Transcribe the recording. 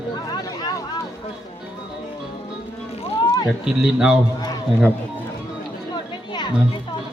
อยากกินลินเอานะครับ นะ